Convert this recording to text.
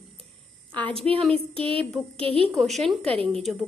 आज भी हम इसके बुक के ही क्वेश्चन करेंगे, जो बुक।